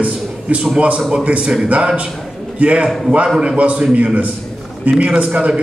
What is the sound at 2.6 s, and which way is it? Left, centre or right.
A man's voice, right.